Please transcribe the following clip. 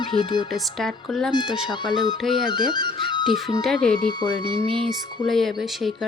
ভিডিওটা স্টার্ট করলাম। তো সকালে উঠেই আগে টিফিনটা রেডি করে নিই, মেয়ে স্কুলে যাবে সেই।